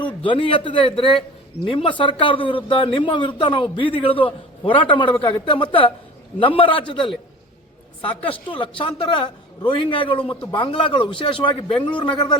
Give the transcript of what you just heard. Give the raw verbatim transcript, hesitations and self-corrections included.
ಧ್ವನಿ ಎತ್ತದೇ ಇದ್ರೆ ನಿಮ್ಮ ಸರ್ಕಾರದ ವಿರುದ್ಧ, ನಿಮ್ಮ ವಿರುದ್ಧ ನಾವು ಬೀದಿಗಿಳಿದು ಹೋರಾಟ ಮಾಡಬೇಕಾಗುತ್ತೆ. ಮತ್ತು ನಮ್ಮ ರಾಜ್ಯದಲ್ಲಿ ಸಾಕಷ್ಟು ಲಕ್ಷಾಂತರ ರೋಹಿಂಗ್ಯಾಗಳು ಮತ್ತು ಬಾಂಗ್ಲಾಗಳು, ವಿಶೇಷವಾಗಿ ಬೆಂಗಳೂರು ನಗರದಲ್ಲಿ.